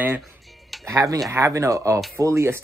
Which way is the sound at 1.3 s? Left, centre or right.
Right.